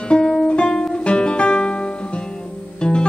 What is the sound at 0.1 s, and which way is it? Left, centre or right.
Guitar, centre.